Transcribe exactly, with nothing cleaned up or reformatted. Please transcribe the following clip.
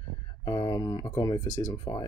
Um, I can't wait for season five.